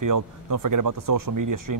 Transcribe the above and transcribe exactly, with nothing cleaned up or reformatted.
Field. Don't forget about the social media stream.